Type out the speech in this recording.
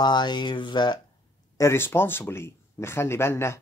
Irresponsibly. نخلي بالنا.